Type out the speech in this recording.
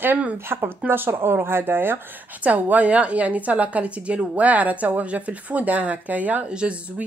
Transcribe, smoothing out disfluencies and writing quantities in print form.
M بحق ب 12 اورو هدايا حتى هو، يعني تا la qualité ديالو واعرة، حتى هو جا في الفوده هكايا، جا زوين.